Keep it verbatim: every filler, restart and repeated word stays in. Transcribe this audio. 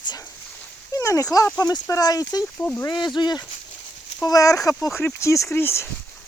Він на них лапами спирається, їх пооблизує поверха, по хребті скрізь.